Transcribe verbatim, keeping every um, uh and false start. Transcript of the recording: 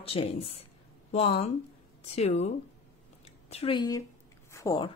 Chains. One, two, three, four.